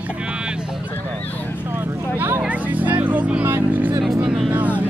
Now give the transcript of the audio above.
She said open my mouth.